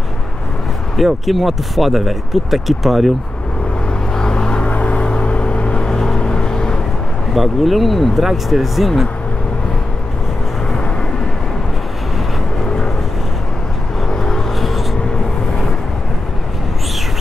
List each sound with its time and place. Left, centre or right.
0.9 s speech: centre
4.1 s a sound: centre
4.6 s vehicle: left
5.9 s vehicle: centre
7.3 s speech: centre
14.0 s vehicle: centre